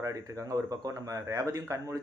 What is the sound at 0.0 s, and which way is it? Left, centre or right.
Speech, right.